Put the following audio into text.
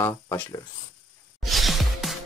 Başlıyoruz.